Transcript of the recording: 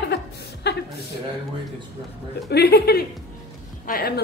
I said I wait this Really? I am a